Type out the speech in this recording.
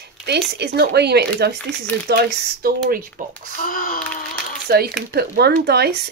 This is not where you make the dice. This is a dice storage box. So you can put one dice